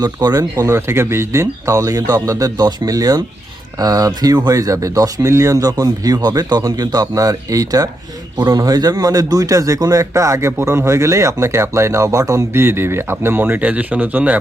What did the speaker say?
করেন 15 থেকে 20 দিন, তাহলে কিন্তু আপনাদের 10 মিলিয়ন ভিউ হয়ে যাবে। 10 মিলিয়ন যখন ভিউ হবে তখন কিন্তু আপনার এইটা পূরণ হয়ে যাবে। মানে দুইটা যে কোনো একটা আগে পূরণ হয়ে গেলেই আপনাকে অ্যাপ্লাই নাও বাটন দিয়ে দেবে, আপনি মনিটাইজেশনের জন্য।